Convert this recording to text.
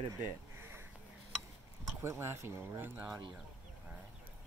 A bit. Quit laughing, you'll ruin the audio. Alright?